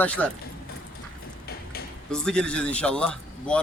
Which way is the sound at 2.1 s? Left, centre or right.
Centre.